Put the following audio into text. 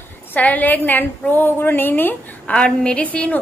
স্যারেলেক, NAND pro ওগুলো নেইনি। আর medicine.